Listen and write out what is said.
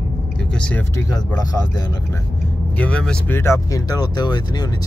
क्योंकि सेफ्टी का बड़ा ख़ास ध्यान रखना है। गिव वे में स्पीड आपकी इंटर होते हुए इतनी होनी।